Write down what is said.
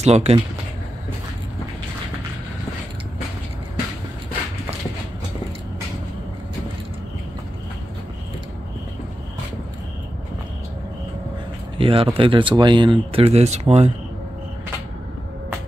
Looking. Yeah, I don't think there's a way in through this one.